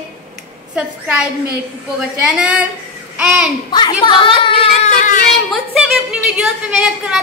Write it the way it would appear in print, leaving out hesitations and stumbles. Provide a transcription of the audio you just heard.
Subscribe मेरे फुप्पो का channel and ये बहुत मेहनत करती है, मुझसे भी अपनी वीडियोस पे मेहनत करवाती।